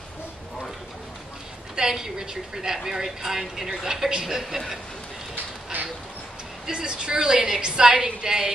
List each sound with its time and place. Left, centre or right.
1.8 s a woman's voice: centre
5.3 s a sound: right
6.6 s a woman's voice: right